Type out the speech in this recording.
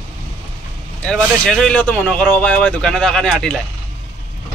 এর বাদে শেষ অইলে তো মনো করো ওবায় ওবায় দোকানে দাকানে আটিলায়।